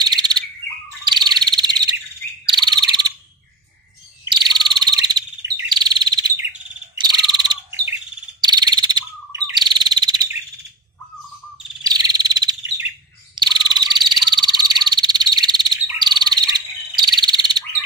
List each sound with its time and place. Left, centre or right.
0.0 s bird: centre
1.0 s frog: centre
2.4 s bird: centre
4.3 s frog: centre
5.7 s chirp: centre
7.0 s bird: centre
11.8 s cricket: centre
13.3 s frog: centre